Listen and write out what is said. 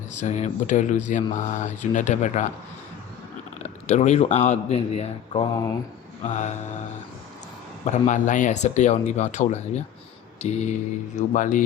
ဆိုရင်ပထလူစီမှာ United ဘက်ကတော်တော်လေးတော့အားသင့်စရာကောင်းပထမလိုင်းရဲ့17ယောက်နီးပါးထုတ်လာတယ်ဗျာ။ဒီယူပါလီ။